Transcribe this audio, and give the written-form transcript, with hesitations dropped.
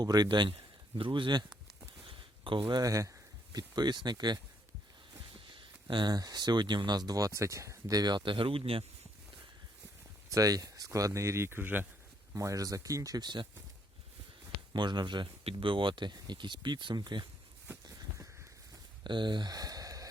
Добрий день, друзі, колеги, підписники. Сьогодні у нас 29 грудня. Цей складний рік вже майже закінчився. Можна вже підбивати якісь підсумки.